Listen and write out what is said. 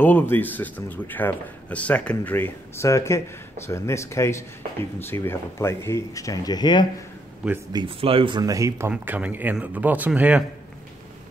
All of these systems which have a secondary circuit. So in this case, you can see we have a plate heat exchanger here with the flow from the heat pump coming in at the bottom here.